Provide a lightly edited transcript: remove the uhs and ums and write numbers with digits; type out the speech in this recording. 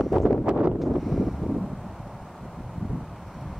(no speech)